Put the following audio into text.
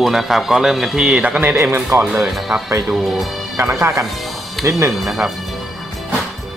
นะครับ ก็เริ่มกันที่Dragon Nest M กันก่อนเลยนะครับ ไปดูการตั้งค่ากัน นิดหนึ่งนะครับ